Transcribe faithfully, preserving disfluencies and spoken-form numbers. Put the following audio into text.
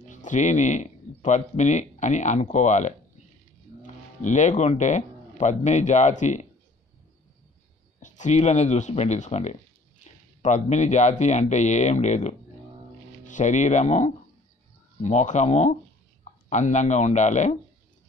స్త్రీని పద్మిని అని అనుకోవాలి. లేకుంటే పద్మిని జాతి స్త్రీలను చూసి పెళ్లి చేసుకోండి. పద్మిని జాతి అంటే ఏం లేదు, శరీరము ముఖము అందంగా ఉండాలి.